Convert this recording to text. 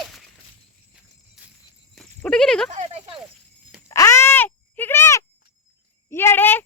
कुठे गेली ग? आय इकडे येडे.